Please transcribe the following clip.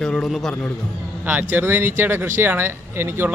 അവരോടൊന്ന് പറഞ്ഞു കൊടുക്കാം. ചെറുതേനീച്ചയുടെ കൃഷിയാണ് എനിക്കുള്ള.